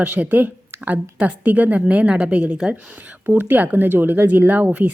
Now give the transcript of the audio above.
വർഷത്തെ തസ്തിക നിർണയ നടപടികൾ പൂർത്തിയാക്കുന്ന ജോലികൾ ജില്ലാ ഓഫീസ്.